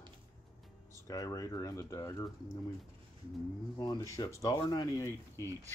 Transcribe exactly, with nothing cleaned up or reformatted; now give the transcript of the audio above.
Sky Raider and the Dagger. And then we move on to ships. one dollar ninety-eight each.